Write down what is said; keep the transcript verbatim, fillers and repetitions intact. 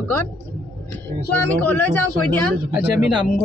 লগত কোৱা, আমি ক'লৈ যাওঁ কৈ দিয়া। আজি আমি নামঘৰ।